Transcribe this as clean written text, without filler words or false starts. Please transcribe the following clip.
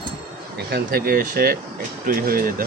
এখান থেকে এসে একটুই হয়ে যেতে।